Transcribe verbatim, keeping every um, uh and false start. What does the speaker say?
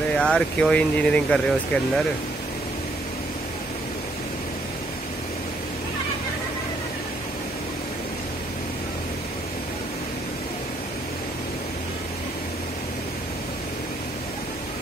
अरे यार क्यों इंजीनियरिंग कर रहे हो उसके अंदर।